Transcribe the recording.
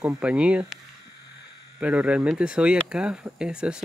Compañía. Pero realmente Soya Caf, esa es.